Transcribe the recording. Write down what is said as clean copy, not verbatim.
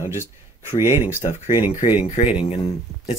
Just creating stuff, creating, creating, creating, and it's